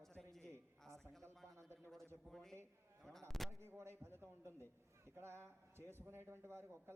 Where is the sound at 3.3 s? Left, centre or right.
Centre.